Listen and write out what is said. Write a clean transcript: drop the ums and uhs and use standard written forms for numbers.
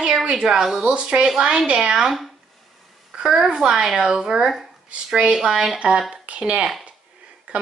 Here we draw a little straight line down, curved line over, straight line up, connect. Come